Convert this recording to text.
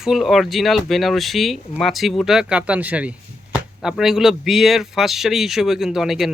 ফুল original Banarasi মাছি বুটা কাতান শাড়ি। আপনার এগুলো বিয়ের ফার্স্ট শাড়ি হিসেবে কিন্তু অনেকে।